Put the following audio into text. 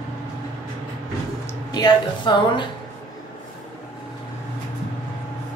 You got your phone?